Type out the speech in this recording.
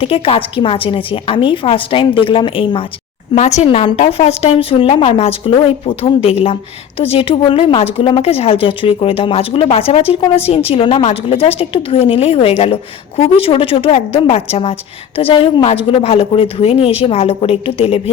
থেকে কাচকি মাছ এনেছে। আমি এই ফার্স্ট টাইম দেখলাম এই মাছ। মাছের নামটাও ফার্স্ট টাইম শুনলাম আর মাছগুলো এই প্রথম দেখলাম। তো জেঠু বললো এই মাছগুলো আমাকে ঝাল চচ্চড়ি করে দাও। মাছগুলো বাছাবাছির কোনো সিন ছিল না, মাছগুলো জাস্ট একটু ধুয়ে নিলেই হয়ে গেল। খুবই ছোট ছোট একদম বাচ্চা মাছ। তো যাই হোক, মাছগুলো ভালো করে ধুয়ে নিয়ে এসে ভালো করে একটু তেলে ভেজে।